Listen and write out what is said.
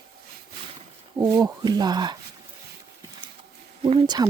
โอ้ขึ้นลา อุ้ยมันฉ่ำ